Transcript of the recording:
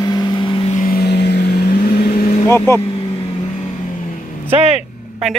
Op. Sik, pendek.